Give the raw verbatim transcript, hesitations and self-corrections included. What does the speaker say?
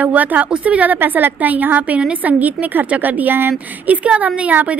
हुआ था उससे भी ज़्यादा पैसा लगता है यहाँ पे इन्होंने संगीत में खर्चा कर दिया है। इसके बाद हमने यहाँ पे।